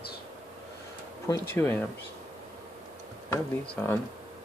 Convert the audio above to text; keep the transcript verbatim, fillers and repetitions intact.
zero point two amps. Have these on.